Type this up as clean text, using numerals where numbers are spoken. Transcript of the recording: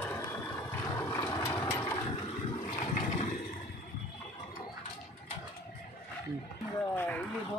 ಇಲ್ಲಿ.